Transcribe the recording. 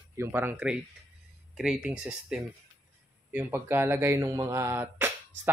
Yung parang crating system. Yung pagkalagay ng mga